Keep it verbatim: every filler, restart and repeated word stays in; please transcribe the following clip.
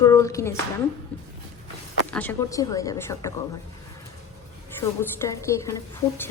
Role কিনেছিলাম, আশা করছি হয়ে যাবে সবটা কভার। সবুজটা আর কি এখানে ফুটছে।